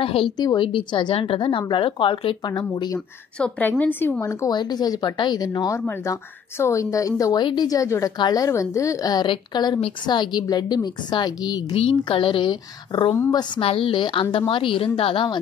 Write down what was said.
Healthy white டிஸ்சார்ஜான்றதை நம்மளால calculate பண்ண முடியும். ஸோ ப்ரெக்னென்சி உமனுக்கு ஒயிட் டிஸ்சார்ஜ் பட்டால் இது நார்மல் தான். ஸோ இந்த ஒயிட் டிஸ்சார்ஜோட கலர் வந்து red colour mix ஆகி, பிளட்டு மிக்ஸ் ஆகி, க்ரீன் கலரு, ரொம்ப ஸ்மெல்லு அந்த மாதிரி இருந்தால் தான்.